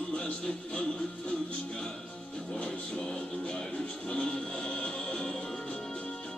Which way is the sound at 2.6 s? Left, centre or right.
Left.